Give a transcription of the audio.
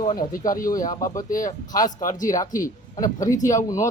અને અધિકારીઓએ આ બાબતે ખાસ કાળજી રાખી અને ફરીથી આવું ન